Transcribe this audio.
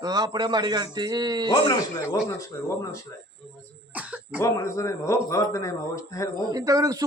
అప్పుడే మడిగట్టి. ఓం నమ శివాయ, ఓం నమ శివాయ, ఓం నమ శివాయ, ఓం మధుసూదనాయ, ఓం గోవర్ధనాయ, ఓం విష్ణాయ, ఓం. ఇంతవరకు.